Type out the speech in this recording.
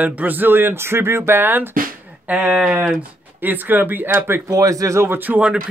A Brazilian tribute band, and it's gonna be epic, boys. There's over 200